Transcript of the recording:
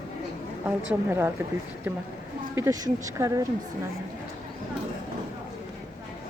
Alacağım herhalde büyük ihtimal. Bir de şunu çıkarıverir misin anne?